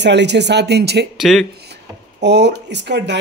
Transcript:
6.5-7 inch है। ठीक। और इसका।